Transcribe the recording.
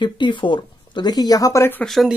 54। तो देखिए यहाँ पर एक फ्रैक्शन।